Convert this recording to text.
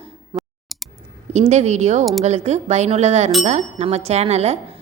இந்த வீடியோ உங்களுக்கு பயனுள்ளதாக இருந்தால் நம்ம சேனலை